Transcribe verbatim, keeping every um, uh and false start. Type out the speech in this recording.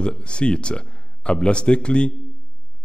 Seat, a plastically.